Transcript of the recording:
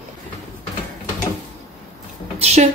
3.